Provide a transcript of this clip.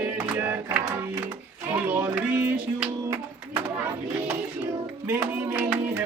Dear Kartik, we all wish you many many.